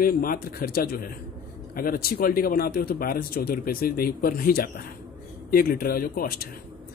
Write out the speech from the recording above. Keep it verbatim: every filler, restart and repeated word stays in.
मात्र खर्चा जो है, अगर अच्छी क्वालिटी का बनाते हो तो बारह से चौदह रुपये से नहीं ऊपर नहीं जाता है एक लीटर का जो कॉस्ट है।